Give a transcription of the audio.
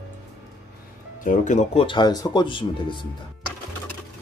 자, 이렇게 넣고 잘 섞어주시면 되겠습니다.